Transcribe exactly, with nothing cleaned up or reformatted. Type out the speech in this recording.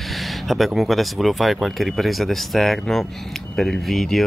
Vabbè, comunque adesso volevo fare qualche ripresa d'esterno per il video.